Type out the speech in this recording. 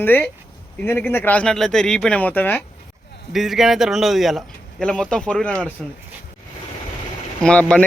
ఉంది. ఇంజిన్ కింద క్రాస్ నట్లయితే ఇరిగిపోయినాయి మొత్తమే. డీజిల్ can అయితే రెండోది. ఇలా మొత్తం ఫోర్ వీలర్ నడుస్తుంది మన బండి.